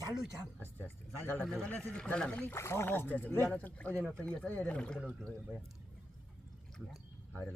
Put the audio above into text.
চালু চাল। আস্তে আস্তে জালটা জালটা আস্তে আস্তে ওই যে একটা ইয়ে আছে, এটা লো, এটা লো ভাইয়া। হ্যাঁ, এটা।